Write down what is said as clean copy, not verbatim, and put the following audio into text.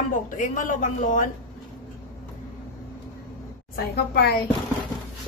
บอกตัวเองว่าระวังร้อน ใส่เข้าไป